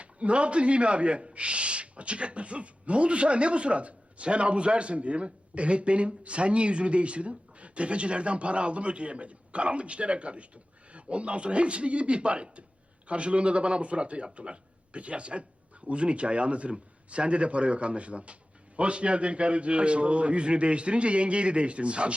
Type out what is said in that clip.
Ne yaptın Hilmi abiye? Şşş, açık etme, sus. Ne oldu sana? Ne bu surat? Sen Abuzer'sin değil mi? Evet benim. Sen niye yüzünü değiştirdin? Tefecilerden para aldım, ödeyemedim. Karanlık işlere karıştım. Ondan sonra hepsini gidip ihbar ettim. Karşılığında da bana bu suratı yaptılar. Peki ya sen? Uzun hikaye, anlatırım. Sende de para yok anlaşılan. Hoş geldin karıcığım. Oo, yüzünü değiştirince yengeyi de değiştirmişsin.